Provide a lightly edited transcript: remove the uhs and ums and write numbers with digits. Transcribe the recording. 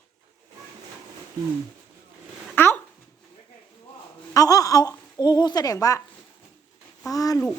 เอา โอ้ แสดงว่า ป้าลุ